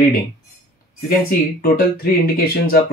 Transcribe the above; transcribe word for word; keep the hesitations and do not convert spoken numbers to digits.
Reading. You can see total three indications are.